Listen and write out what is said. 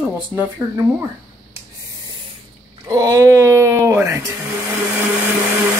Almost enough here to do more. Oh, and I did.